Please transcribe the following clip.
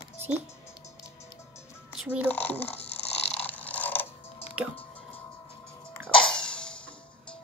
See? It's real cool. Go.